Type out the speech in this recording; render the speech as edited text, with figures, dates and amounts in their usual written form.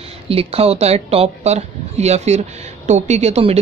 लिखा होता है टॉप पर, या फिर टोपी के तो मिडिल।